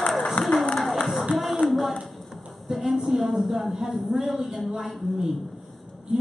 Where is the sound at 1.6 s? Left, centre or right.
Left.